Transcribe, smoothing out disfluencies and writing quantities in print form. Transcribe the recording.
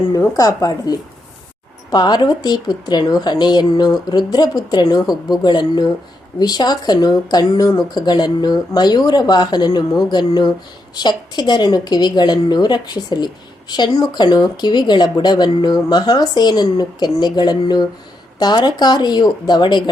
ಕಾಪಾಡಲಿ. ಪಾರ್ವತಿ ಪುತ್ರನು ಹಣೆಯನ್ನು, ರುದ್ರಪುತ್ರನು ಹುಬ್ಬುಗಳನ್ನು, ವಿಶಾಖನು ಕಣ್ಣು ಮುಖಗಳನ್ನು, ಮಯೂರ ವಾಹನನು ಮೂಗನ್ನು, ಶಕ್ತಿಧರನು ಕಿವಿಗಳನ್ನು ರಕ್ಷಿಸಲಿ. ಷಣ್ಮುಖನು ಕಿವಿಗಳ ಬುಡವನ್ನು, ಮಹಾಸೇನನು ಕೆನ್ನೆಗಳನ್ನು, ತಾರಕಾರಿಯು ದವಡೆಗಳನ್ನು.